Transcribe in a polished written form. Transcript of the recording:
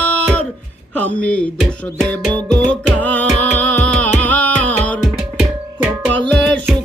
আমি দোষ দেব গো কার? কপালে।